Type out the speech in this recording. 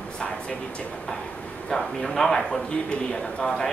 สายเส้นที่ 7 และ 8 ก็มีน้องๆหลายคนที่ไปเรียนแล้วก็ได้